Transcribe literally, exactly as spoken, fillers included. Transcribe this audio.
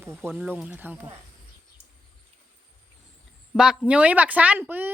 ผู้พ้นลงแล้วทางผู้ บักยุ้ยบักซันปื้